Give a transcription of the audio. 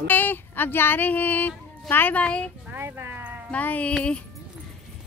अब जा रहे हैं, bye bye bye bye bye.